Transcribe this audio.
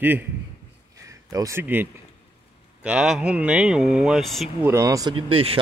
Aqui é o seguinte, carro nenhum é segurança de deixar.